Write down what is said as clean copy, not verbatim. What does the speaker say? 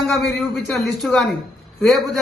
మీరు చూపించిన లిస్టు కానీ రేపు.